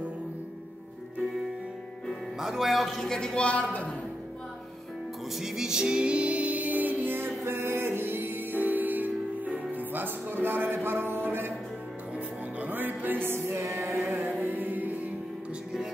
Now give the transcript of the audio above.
Ma due occhi che ti guardano così vicini e veri, ti fa scordare le parole, confondono i pensieri. Così diventa.